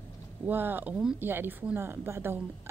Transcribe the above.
وهم يعرفون بعضهم.